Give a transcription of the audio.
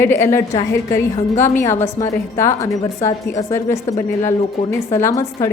Alert જાહેર કરી હંગામી આવાસમાં રહેતા અને વરસાદથી અસરગ્રસ્ત બનેલા લોકોને સલામત સ્થળે.